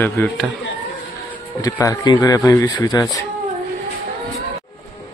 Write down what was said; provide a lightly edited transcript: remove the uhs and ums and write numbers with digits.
ଭିଉଟା। ଏଠି ପାର୍କିଂ କରିବା ପାଇଁ ବି ସୁବିଧା ଅଛି।